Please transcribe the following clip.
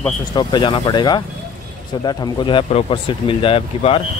Bus stop पे जाना पड़ेगा, सो that हमको जो है प्रॉपर सीट मिल जाए अब की बार।